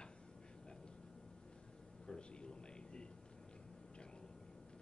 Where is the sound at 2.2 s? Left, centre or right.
Left.